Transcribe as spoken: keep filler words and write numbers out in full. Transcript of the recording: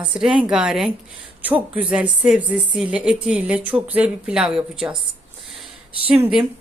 Rengarenk, çok güzel sebzesiyle, etiyle çok güzel bir pilav yapacağız. Şimdi.